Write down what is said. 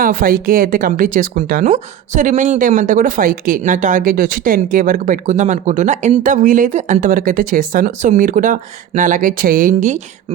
5K అయితే complete చేసుకుంటాను. So remaining time అంతా కూడా 5K. నా టార్గెట్ వచ్చి 10K వరకు పెట్టుకుందాం అనుకుంటున్నా. ఎంత వీలైతే అంతవరకు అయితే చేస్తాను. సో మీరు కూడా నా అలాగే చేయండి.